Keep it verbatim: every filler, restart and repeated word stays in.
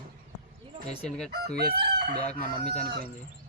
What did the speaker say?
రీసెంట్గా two years back మా mummy చనిపోయింది.